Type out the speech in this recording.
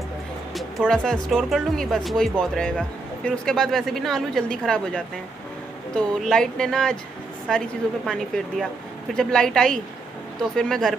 थोड़ा सा स्टोर कर लूँगी, बस वही बहुत रहेगा। फिर उसके बाद वैसे भी ना आलू जल्दी ख़राब हो जाते हैं। तो लाइट ने ना आज सारी चीज़ों पे पानी फेर दिया। फिर जब लाइट आई तो फिर मैं घर।